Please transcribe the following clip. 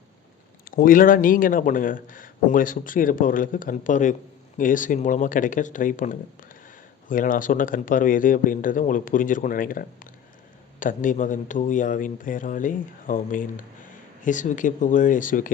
இல்லைனா நீங்கள் என்ன பண்ணுங்கள், உங்களை சுற்றி இருப்பவர்களுக்கு கண் பார்வை இயேசுவின் மூலமாக கிடைக்க ட்ரை பண்ணுங்கள். ஓகேங்களா? நான் சொன்ன கண் பார்வை எது அப்படின்றது உங்களுக்கு புரிஞ்சிருக்கும்னு நினைக்கிறேன். தந்தை, மகன், தூய ஆவியின் பெயராலே ஆமேன். இயேசுவுக்கே புகழ், இயேசுவுக்கே.